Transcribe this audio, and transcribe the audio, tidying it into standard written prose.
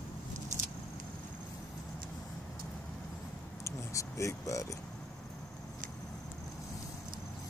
Nice big body.